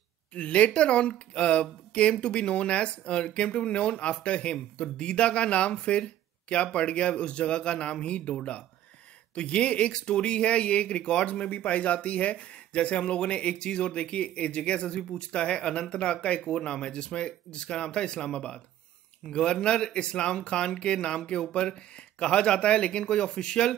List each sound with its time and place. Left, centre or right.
0.3 s speech: left